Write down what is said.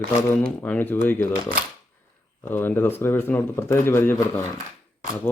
കിട്ടാത്തതൊന്നും വാങ്ങിച്ച് ഉപയോഗിക്കരുത് കേട്ടോ. എന്റെ സബ്സ്ക്രൈബേഴ്സിനോട് പ്രത്യേകിച്ച് പരിചയപ്പെടുത്താണ്. അപ്പോൾ.